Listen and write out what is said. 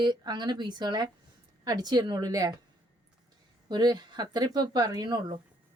അങ്ങനെ പീസുകളെ അടിച്ചു തരണുള്ളൂ അല്ലേ? ഒരു അത്ര ഇപ്പോൾ പറയണുള്ളൂ.